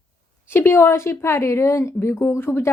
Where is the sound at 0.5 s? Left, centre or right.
Left.